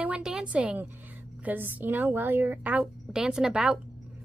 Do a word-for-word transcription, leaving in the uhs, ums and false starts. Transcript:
I went dancing. Because, you know, while you're out dancing about,